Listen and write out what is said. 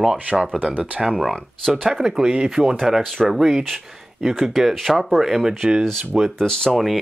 Lot sharper than the Tamron. So technically, if you want that extra reach, you could get sharper images with the Sony